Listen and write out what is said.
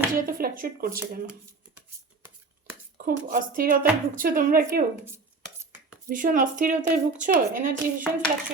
এত ফ্ল্যাকচুয়েট করছে কেন? খুব অস্থিরতায় ভুগছো তোমরা কেউ? ভীষণ অস্থিরতায় ভুগছো, এনার্জি ভীষণ ফ্ল্যাকচুয়েট।